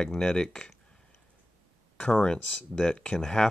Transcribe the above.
Magnetic currents that can happen.